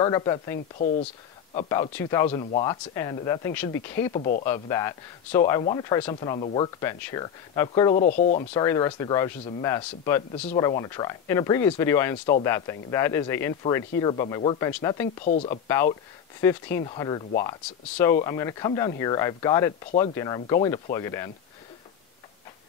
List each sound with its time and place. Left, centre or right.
0.0 s speech: centre
4.2 s speech: left
4.5 s speech: centre
7.9 s speech: left